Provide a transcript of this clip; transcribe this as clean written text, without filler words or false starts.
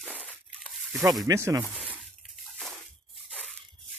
You're probably missing them.